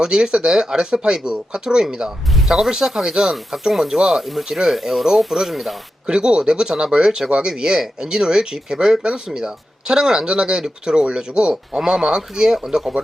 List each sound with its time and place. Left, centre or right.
0.0 s speech: centre
6.1 s speech: right